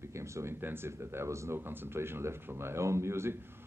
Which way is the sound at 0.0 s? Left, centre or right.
Right.